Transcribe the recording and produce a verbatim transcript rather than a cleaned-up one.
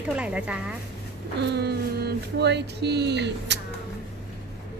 เท่าไหร่แล้วจ๊ะ อืมถ้วยที่